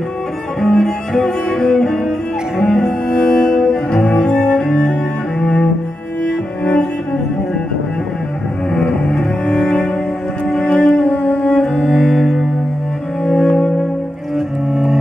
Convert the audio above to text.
(no speech)